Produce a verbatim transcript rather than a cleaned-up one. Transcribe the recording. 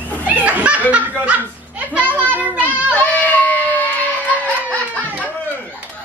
Baby, you got this. It fell out of her mouth.